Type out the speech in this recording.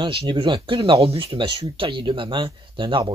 Je n'ai besoin que de ma robuste massue taillée de ma main d'un arbre.